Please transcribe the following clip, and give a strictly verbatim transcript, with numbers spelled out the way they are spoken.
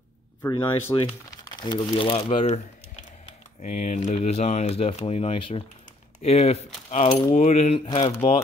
Pretty nicely. I think it'll be a lot better, and the design is definitely nicer. If I wouldn't have bought